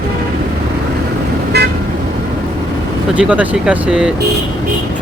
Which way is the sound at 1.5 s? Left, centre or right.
Right.